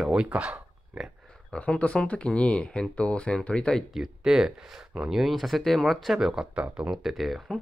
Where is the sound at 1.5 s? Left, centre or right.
Left.